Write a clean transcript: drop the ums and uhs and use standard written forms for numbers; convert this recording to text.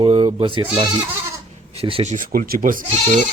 बस येत नाही. शिरशाची स्कूलची बस इथं.